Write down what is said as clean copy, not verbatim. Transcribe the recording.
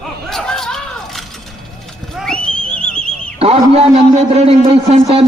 Kavya Nandi breeding bull centre.